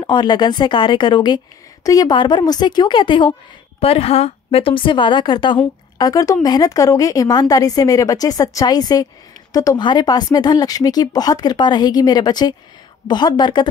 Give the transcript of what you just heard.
और लगन से कार्य करोगे। तो ये बार बार मुझसे क्यों कहते हो? पर हाँ, मैं तुमसे वादा करता हूँ, अगर तुम मेहनत करोगे ईमानदारी से मेरे बच्चे, सच्चाई से, तो तुम्हारे पास में धन लक्ष्मी की बहुत कृपा रहेगी मेरे बच्चे, बहुत बरकत।